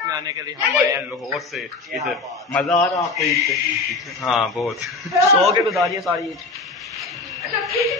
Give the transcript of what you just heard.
में आने के लिए हम आए हैं लाहौर से इधर। मजा आ रहा आपको ईद पे? हाँ, बहुत। सो के गुजारी है सारी।